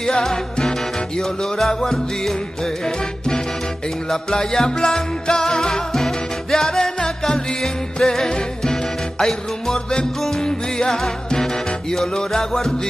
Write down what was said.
Y olor a aguardiente en la playa blanca de arena caliente. Hay rumor de cumbia y olor a aguardiente.